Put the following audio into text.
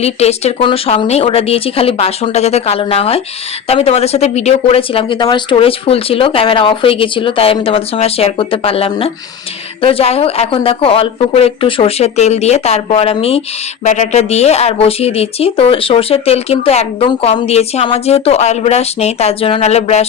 টেস্টের কোনো সং নেই, ওটা দিয়েছি খালি বাসনটা যাতে কালো না হয়। তো আমি তোমাদের সাথে ভিডিও করেছিলাম, কিন্তু আমার স্টোরেজ ফুল ছিল, ক্যামেরা অফ হয়ে গেছিলো, তাই আমি তোমাদের সঙ্গে শেয়ার করতে পারলাম না। তো যাই হোক, এখন দেখো অল্প করে একটু সর্ষের তেল দিয়ে তারপর আমি ব্যাটারটা দিয়ে আর বসিয়ে দিচ্ছি। তো সর্ষের তেল কিন্তু একদম কম দিয়েছি, আমার যেহেতু অয়েল ব্রাশ নেই তার জন্য, নাহলে ব্রাশ।